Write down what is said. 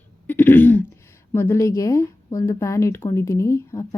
ಮೊದಲಿಗೆ ಒಂದು ಪ್ಯಾನ್ ಇಟ್ಕೊಂಡಿದ್ದೀನಿ. ಆ.